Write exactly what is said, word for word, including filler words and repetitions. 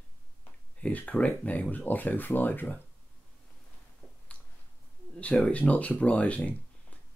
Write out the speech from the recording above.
His correct name was Otto Pfleiderer. So it's not surprising.